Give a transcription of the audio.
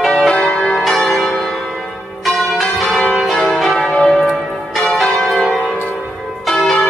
(no speech)